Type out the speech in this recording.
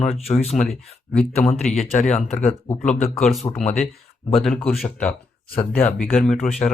2024मध्ये वित्तमंत्री HRA अंतर्गत उपलब्ध कर सूटमध्ये बदल करू शकतात. सध्या बिगर मेट्रो शहरात.